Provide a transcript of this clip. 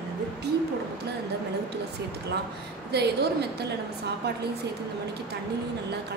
நல்லது. டீ போடும் போதுல அந்த மிளகுத்தூளை சேர்த்துக்கலாம். இதை ஏதோ ஒரு மெத்தடில் நம்ம சாப்பாட்லேயும் சேர்த்து இந்த மணிக்கு தண்ணிலையும் நல்லா.